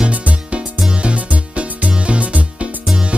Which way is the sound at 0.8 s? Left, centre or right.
Right.